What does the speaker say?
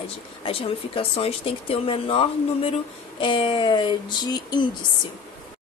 As ramificações têm que ter o menor número de índice.